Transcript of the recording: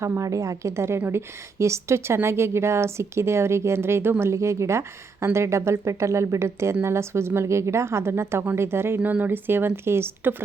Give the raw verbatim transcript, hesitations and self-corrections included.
ಮಾಡಿ ಹಾಕಿದ್ದಾರೆ ನೋಡಿ. ಎಷ್ಟು ಚೆನ್ನಾಗಿ ಗಿಡ ಸಿಕ್ಕಿದೆ ಅವರಿಗೆ ಅಂದರೆ ಇದು ಮಲ್ಲಿಗೆ ಗಿಡ, ಅಂದರೆ ಡಬಲ್ ಪೆಟಲಲ್ಲಿ ಬಿಡುತ್ತೆ ಅದನ್ನೆಲ್ಲ ಸೂಜಿ ಮಲ್ಲಿಗೆ ಗಿಡ, ಅದನ್ನು ತಗೊಂಡಿದ್ದಾರೆ. ಇನ್ನೊಂದು ನೋಡಿ ಸೇವಂತಿಗೆ ಎಷ್ಟು.